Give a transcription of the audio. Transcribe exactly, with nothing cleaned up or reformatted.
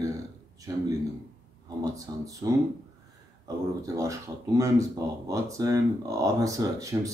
Չեմ լինում համացանցում, որովհետև աշխատում եմ, զբաղված եմ, առհասարակ չեմ։